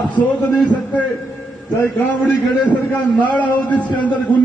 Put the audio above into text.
सोच नहीं सकते, चाहे गांवड़ी गड़ेसर का नाला हो जिसके अंदर।